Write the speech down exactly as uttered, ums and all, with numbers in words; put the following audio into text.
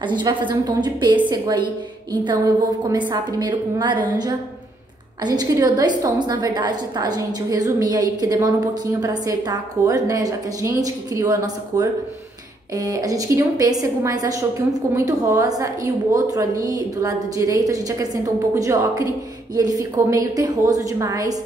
A gente vai fazer um tom de pêssego aí, então eu vou começar primeiro com laranja. A gente criou dois tons, na verdade, tá, gente? Eu resumi aí, porque demora um pouquinho pra acertar a cor, né? Já que a gente que criou a nossa cor. É, a gente queria um pêssego, mas achou que um ficou muito rosa e o outro ali, do lado direito, a gente acrescentou um pouco de ocre e ele ficou meio terroso demais.